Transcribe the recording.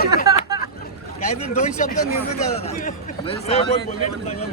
काय ते दोन शब्द निघू द्या जरा.